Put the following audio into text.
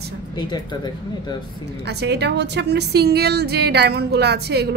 এইটা একটা দেখেন, এটা সিঙ্গেল। আচ্ছা, এটা হচ্ছে আপনার সিঙ্গেল যে ডায়মন্ডগুলো আছে এগুলো।